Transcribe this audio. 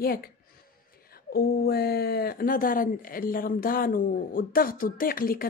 ياك. ونظرا لرمضان والضغط والضيق اللي كان.